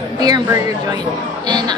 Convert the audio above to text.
Beer and burger joint. And